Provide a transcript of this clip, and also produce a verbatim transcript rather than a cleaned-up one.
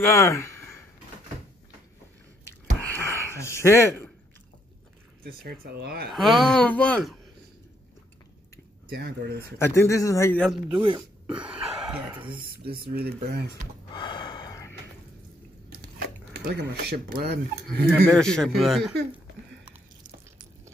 God. Shit. This hurts a lot. Oh, fuck. Damn, Gordo, this hurts. I think this is how you have to do it. Yeah, because this, this really burns. I feel like I'm gonna shit blood. I better shit blood.